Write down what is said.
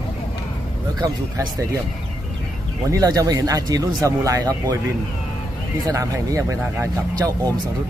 Welcome to Pat Stadium. วันนี้เราจะมาเห็น RG รุ่นซามูไรครับโบยบิน ที่สนามแห่งนี้อย่างเป็นทางการกับเจ้าโอมสรุต.